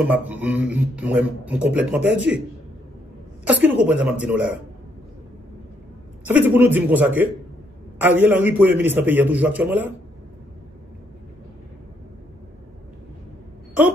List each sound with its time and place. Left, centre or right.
0.0 s a man's voice: centre
3.4 s a man's voice: centre
6.2 s a man's voice: centre